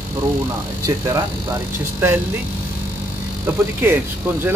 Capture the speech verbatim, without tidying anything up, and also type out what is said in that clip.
bruna, eccetera, nei vari cestelli. Dopodiché scongelate.